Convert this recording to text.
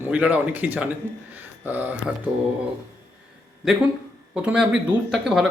মহিলারা অনেকেই জানেন। তো দেখুন, প্রথমে আপনি দুধটাকে ভালো।